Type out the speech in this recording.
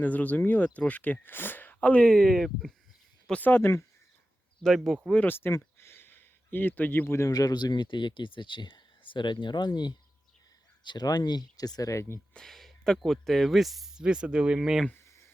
Незрозуміле трошки. Але посадимо, дай Бог, виростимо. І тоді будемо вже розуміти, який це чи середньоранній, чи ранній, чи середній. Так от, висадили ми.